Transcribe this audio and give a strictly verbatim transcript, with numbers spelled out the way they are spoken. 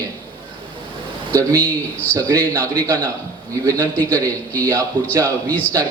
आहे. तर मी सगळे नागरिकांना मी विनंती करेल की या पुढच्या वीस तारखे.